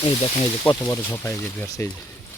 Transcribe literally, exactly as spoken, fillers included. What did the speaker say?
এই দেখেন, এই যে কত বড় ঝোপা, এই যে ভিউয়ার্স, এই যে।